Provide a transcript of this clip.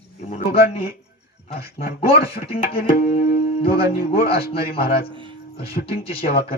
म्हणून दोघांनी असणार गोड शूटिंग केली, दोघांनी गोड असणारी महाराज शूटिंगची सेवा.